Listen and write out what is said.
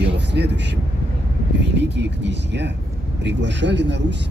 Дело в следующем. Великие князья приглашали на Русь.